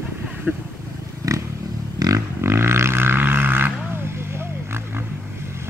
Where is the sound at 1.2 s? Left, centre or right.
Right.